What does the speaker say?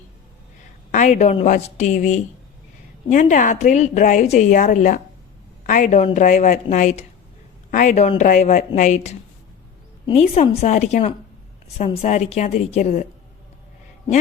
I don't watch TV. ഞാൻ രാത്രിയിൽ drive ചെയ്യാറില്ല. I don't drive at night. I don't drive at night. നീ സംസാരിക്കണം, സംസാരിക്കാതിരിക്കരുത്. ഞാൻ